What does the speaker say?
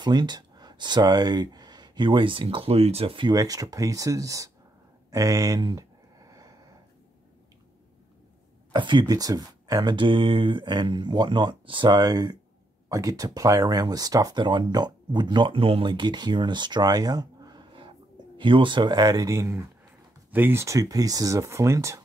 Flint, so he always includes a few extra pieces and a few bits of Amadou and whatnot, so I get to play around with stuff that I would not normally get here in Australia. He also added in these two pieces of flint.